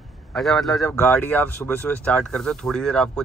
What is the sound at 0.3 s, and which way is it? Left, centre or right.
Speech, centre.